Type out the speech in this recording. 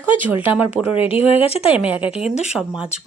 দেখো ঝোলটা আমার পুরো রেডি হয়ে গেছে, তাই আমি একে একে কিন্তু সব মাছগুলো।